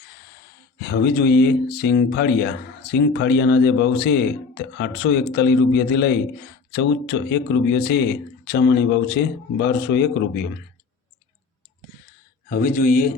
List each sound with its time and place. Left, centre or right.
0.8 s speech: left
12.5 s a man's voice: left